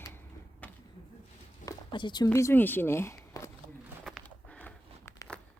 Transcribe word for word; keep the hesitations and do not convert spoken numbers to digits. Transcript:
아직 준비 중이시네.